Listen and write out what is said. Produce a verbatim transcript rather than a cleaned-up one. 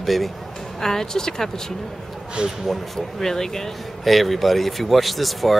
Baby? Uh, just a cappuccino. It was wonderful. Really good. Hey everybody, if you watched this far,